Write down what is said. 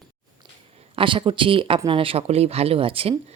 আশা করছি আপনারা সকলেই ভালো আছেন।